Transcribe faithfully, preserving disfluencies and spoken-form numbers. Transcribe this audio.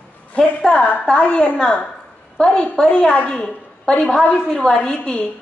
ಹೆತ್ತ ತಾಯಿಯನ್ನ ಪರಿ ಪರಿಯಾಗಿ ಪರಿಭಾವಿಸಿರುವ ರೀತಿ.